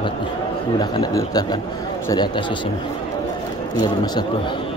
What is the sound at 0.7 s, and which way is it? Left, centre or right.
Speech, centre.